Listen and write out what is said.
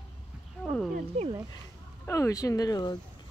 Oo. Değil mi? Oo, şunlara bak.